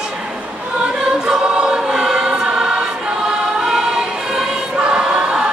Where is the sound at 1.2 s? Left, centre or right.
Centre.